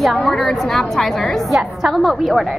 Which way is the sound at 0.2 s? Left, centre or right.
Centre.